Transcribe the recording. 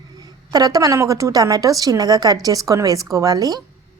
తర్వాత మనం ఒక 2 టమాటోస్ చిన్నగా కట్ చేసుకొని వేసుకోవాలి.